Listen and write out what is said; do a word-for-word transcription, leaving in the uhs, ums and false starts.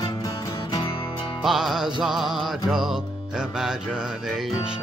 Fires our dull imagination.